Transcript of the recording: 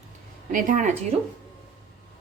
અને ધાણા જીરું.